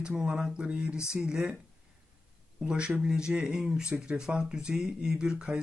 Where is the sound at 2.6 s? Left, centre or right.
Centre.